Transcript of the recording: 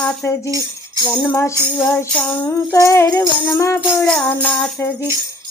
વનમાં શિવ શંકર, વનમાં ભોળાનાથજી.